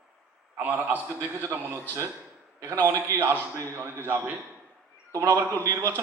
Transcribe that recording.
আমার আজকে দেখে যেটা মনে হচ্ছে, এখানে অনেকেই আসবে, অনেকে যাবে, তোমরা আবার কেউ নির্বাচন।